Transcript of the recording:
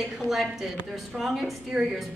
They collected, their strong exteriors.